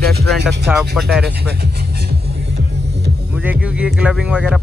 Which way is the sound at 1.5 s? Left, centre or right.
Right.